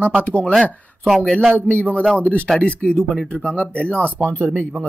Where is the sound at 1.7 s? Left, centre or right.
Left.